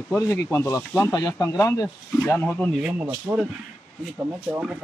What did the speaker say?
Recuerden que cuando las plantas ya están grandes, ya nosotros ni vemos las flores, únicamente vamos.